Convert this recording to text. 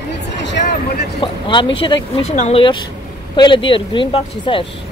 ང་མིག་ཤེལ་ད་མིག་ཤེལ་ནང་ལོགས་ཡོད། ཕ་གི་ལ་འདི་ཡོད། གྷི་རིན་པཱརྐ་བྱེད་ས་ཡོད།